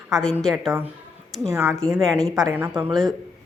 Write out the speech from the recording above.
അതിന്റെ കേട്ടോ. ആർക്കെങ്കിലും വേണമെങ്കിൽ പറയണം. അപ്പോൾ നമ്മൾ.